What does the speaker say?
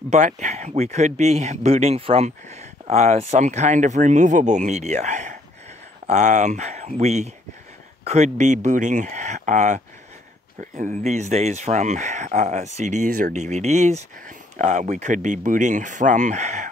But we could be booting from some kind of removable media. We could be booting these days from CDs or DVDs. We could be booting from